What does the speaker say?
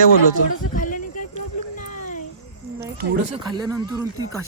काय बोललो तू? थोडस खाल्ल्याने काही प्रॉब्लेम नाही. थोडस खाल्ल्यानंतर ती.